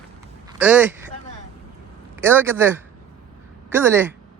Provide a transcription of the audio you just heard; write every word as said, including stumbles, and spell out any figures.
ए ए, किती किती झाले?